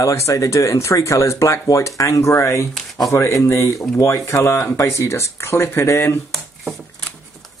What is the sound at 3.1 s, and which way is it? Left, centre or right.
Speech, left.